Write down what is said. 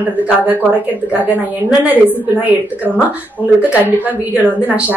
பண்றதுக்காக, குறைக்கிறதுக்காக நான் என்னென்ன ரெசிபிலாம் எடுத்துக்கிறேனோ உங்களுக்கு கண்டிப்பா வீடியோல வந்து நான் ஷேர்.